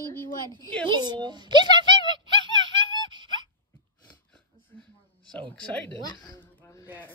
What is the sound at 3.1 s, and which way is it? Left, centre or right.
Wail, centre.